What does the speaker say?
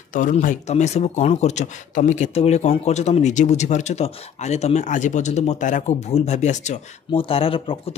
ତରୁଣ ଭାଇ, ତମେ ଏସବୁ କ'ଣ କରୁଛ? ତମେ କେତେବେଳେ କ'ଣ କରୁଛ ତମେ ନିଜେ ବୁଝିପାରୁଛ ତ? ଆରେ ତମେ ଆଜି ପର୍ଯ୍ୟନ୍ତ ମୋ ତାରାକୁ ଭୁଲ ଭାବି ଆସିଛ। ମୋ ତାରାର ପ୍ରକୃତ।